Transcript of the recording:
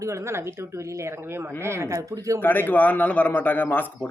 முடிவு நான் வீட்டை விட்டு வெளியில இறங்கவே மாட்டேன். எனக்கு அது பிடிக்கவும் கடைக்கு வாங்கினாலும் வர மாட்டாங்க, மாஸ்க் போட்டு.